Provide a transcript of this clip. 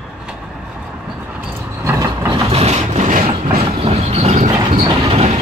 (no speech)